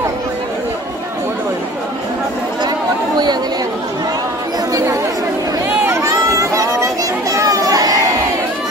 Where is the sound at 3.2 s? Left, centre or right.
Right.